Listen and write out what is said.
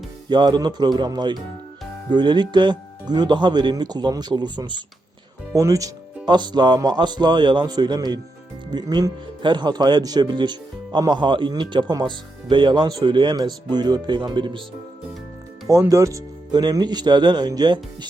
Yarını programlayın. Böylelikle günü daha verimli kullanmış olursunuz. 13. Asla ama asla yalan söylemeyin. Mümin her hataya düşebilir ama hainlik yapamaz ve yalan söyleyemez buyuruyor Peygamberimiz. 14. Önemli işlerden önce